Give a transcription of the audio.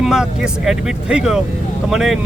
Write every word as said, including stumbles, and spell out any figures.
માં case admit થઈ ગયો તો મને.